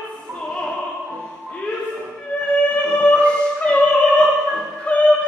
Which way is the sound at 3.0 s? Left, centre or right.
Centre.